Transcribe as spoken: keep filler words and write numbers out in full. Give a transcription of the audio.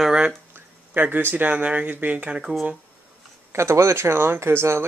Alright, got Goosey down there. He's being kind of cool. Got the Weather Channel on because uh,